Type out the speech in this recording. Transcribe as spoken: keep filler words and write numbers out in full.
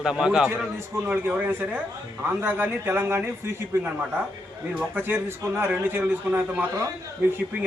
మూడు చీరలు తీసుకున్న వాళ్ళకి ఎవరైనా సరే ఆంధ్ర కానీ తెలంగాణ ఫ్రీ షిప్పింగ్ అనమాట. మీరు ఒక్క చీర తీసుకున్నా, రెండు చీరలు తీసుకున్నా అయితే మాత్రం మీకు షిప్పింగ్.